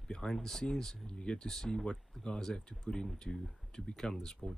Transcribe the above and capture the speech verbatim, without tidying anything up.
Behind the scenes, and you get to see what the guys have to put in to, to become the sport.